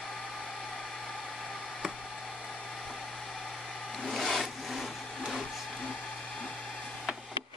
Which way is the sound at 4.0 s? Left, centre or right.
Centre.